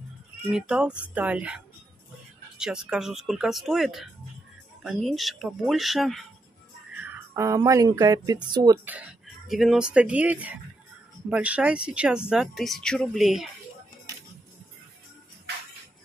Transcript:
Металл, сталь. Сейчас скажу, сколько стоит. Поменьше, побольше. Маленькая 599. Большая сейчас за 1000 рублей.